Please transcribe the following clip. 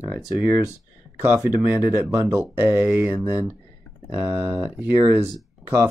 All right, so here's coffee demanded at bundle A, and then here is coffee.